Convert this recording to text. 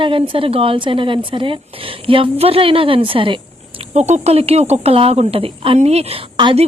కానీ సరే, గర్ల్స్ అయినా కానీ సరే, ఎవరైనా కానీ సరే, ఒక్కొక్కరికి ఒక్కొక్కలాగా ఉంటుంది అన్నీ. అది.